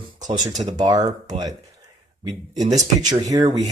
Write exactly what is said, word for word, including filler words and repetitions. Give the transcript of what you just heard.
closer to the bar, but we in this picture here, we